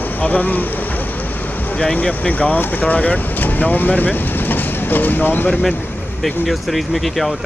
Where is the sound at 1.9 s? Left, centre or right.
Left.